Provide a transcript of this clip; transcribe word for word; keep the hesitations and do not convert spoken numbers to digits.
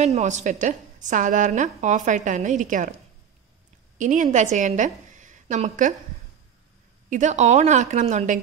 MOSFET സാധാരണ ഓഫായിട്ടാണ് ഇരിക്കാറ്. ഇനി എന്താ ചെയ്യേണ്ടത്? നമുക്ക് ഇത് ഓൺ ആക്കണം എന്നുണ്ടെങ്കിൽ.